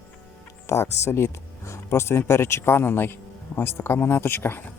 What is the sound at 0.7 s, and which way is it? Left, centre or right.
Speech, left.